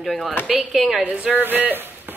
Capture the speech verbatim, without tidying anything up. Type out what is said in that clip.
I'm doing a lot of baking, I deserve it.